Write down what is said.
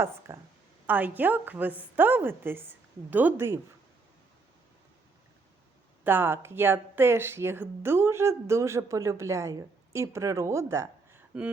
Ласка, а як ви ставитесь до див? Так, я теж їх дуже-дуже полюбляю. І природа.